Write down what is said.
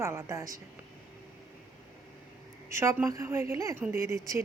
আলাদা আসে। সব মাখা হয়ে গেলে এখন দিয়ে দিচ্ছি।